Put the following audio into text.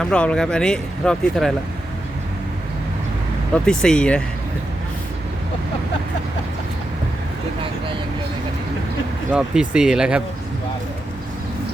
ามรอบแล้วครับ อันนี้รอบที่เท่าไหร่ละ รอบที่สี่นะ เดินทางไกลอย่างเดียวเลยกัน รอบที่สี่แล้วครับ